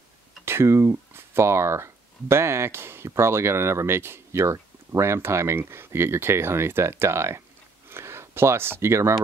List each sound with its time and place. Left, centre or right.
0.5 s speech: right